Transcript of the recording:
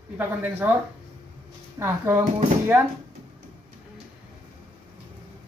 Pipa kondensor. Nah, kemudian.